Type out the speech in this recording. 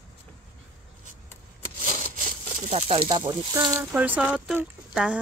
수다 떨다 보니까 벌써 뚝딱.